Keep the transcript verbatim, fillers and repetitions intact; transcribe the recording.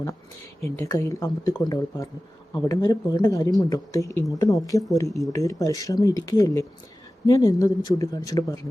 എന്റെ കയ്യിൽ അമർത്തിക്കൊണ്ട് അവൾ പറഞ്ഞു. അവിടം വരെ പോകേണ്ട കാര്യമുണ്ടോ? ദേ ഇങ്ങോട്ട് നോക്കിയാൽ പോരെ, ഇവിടെ ഒരു പരശുരാമൻ ഇരിക്കുകയല്ലേ. ഞാൻ എന്നതിന് ചൂണ്ടിക്കാണിച്ചുകൊണ്ട് പറഞ്ഞു.